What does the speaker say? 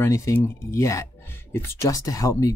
Anything yet. It's just to help me.